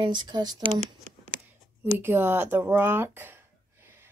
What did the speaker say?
Reigns custom. We got The Rock.